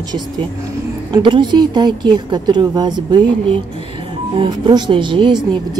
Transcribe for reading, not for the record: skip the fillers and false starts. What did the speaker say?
Друзей таких, которые у вас были в прошлой жизни, в